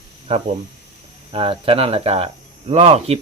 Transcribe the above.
ครับผม ฉะนั้นแล้วก็รอคลิป